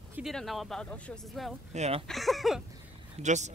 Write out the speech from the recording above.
He didn't know about those shoes as well. Yeah. Just.